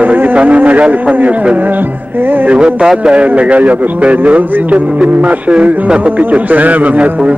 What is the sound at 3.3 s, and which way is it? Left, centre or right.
A man's voice, right.